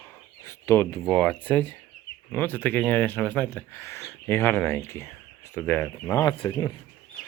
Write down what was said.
120. Ну, це таке, звісно, ви знаєте, і гарненький. 119. Ну,